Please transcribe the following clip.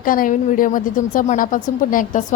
एका नवीन व्हिडिओमध्ये तुमचं मनापासून पुन्हा एकदा.